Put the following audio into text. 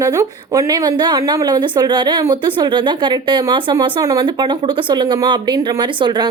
உடனே வந்து அண்ணாமலை வந்து சொல்கிறாரு, முத்து சொல்கிறது தான் கரெக்டு, மாதம் மாதம் அவனை வந்து பணம் கொடுக்க சொல்லுங்கம்மா அப்படின்ற மாதிரி சொல்கிறாங்க.